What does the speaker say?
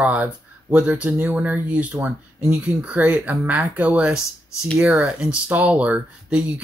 Drive, whether it's a new one or a used one, and you can create a macOS Sierra installer that you